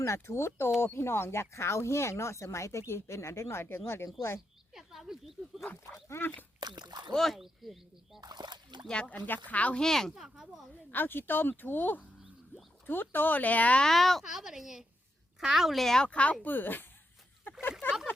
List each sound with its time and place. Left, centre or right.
0.0 s speech: left
4.7 s a sound: centre
5.7 s speech: left
6.6 s speech: right
7.1 s speech: centre
8.2 s splash: right
8.9 s speech: centre
9.8 s speech: centre
10.1 s speech: centre
10.9 s speech: left
13.8 s speech: centre
16.0 s speech: centre
17.4 s a sound: left